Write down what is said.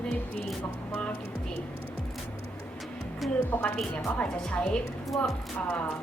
ได้ดีมากๆจริงๆ คือปกติเนี่ยป้าไข่จะใช้พวก